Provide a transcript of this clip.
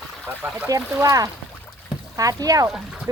ไปเตรียมตัว พาเที่ยว